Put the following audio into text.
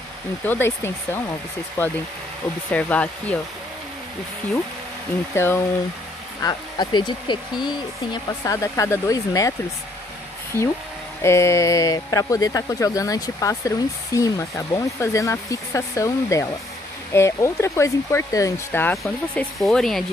Em toda a extensão, ó, vocês podem observar aqui, ó, o fio. Então, acredito que aqui tenha passado a cada 2 metros fio, para poder estar jogando antipássaro em cima, tá bom? E fazendo a fixação dela. Outra coisa importante, tá? Quando vocês forem